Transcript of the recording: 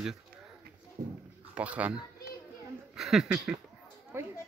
Пахан. Ой.